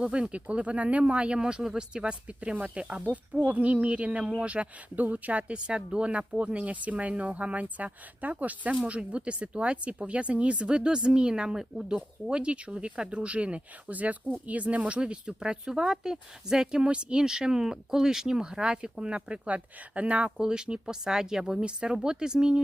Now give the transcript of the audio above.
Половинки, коли вона не має можливості вас підтримати або в повній мірі не може долучатися до наповнення сімейного гаманця. Також це можуть бути ситуації, пов'язані з видозмінами у доході чоловіка-дружини у зв'язку із неможливістю працювати за якимось іншим колишнім графіком, наприклад, на колишній посаді або місце роботи змінюється.